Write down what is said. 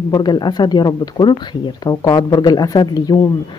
برج الأسد، يا رب تكونوا بخير. توقعات برج الأسد ليوم.